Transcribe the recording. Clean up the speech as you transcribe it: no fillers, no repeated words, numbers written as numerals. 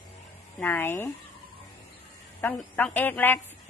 ไหน ต้องเอกแรก